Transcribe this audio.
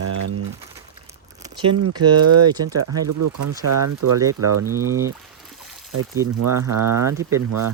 น เช่นเคย ฉันจะให้ลูกๆของฉันตัวเล็กเหล่านี้ ไปกินหัวอาหารที่เป็นหัว